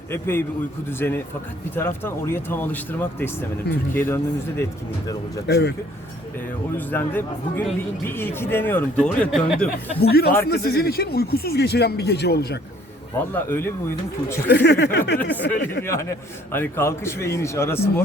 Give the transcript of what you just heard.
Epey bir uyku düzeni fakat bir taraftan oraya tam alıştırmak da istemedim. Türkiye'ye döndüğümüzde de etkinlikler olacak çünkü. O yüzden de bugün bir ilki deniyorum. Doğru ya, döndüm. Bugün aslında sizin Farkında değilim. için uykusuz geçen bir gece olacak. Valla öyle bir uyudum ki uçakta. Öyle söyleyeyim yani. Hani kalkış ve iniş arası boş.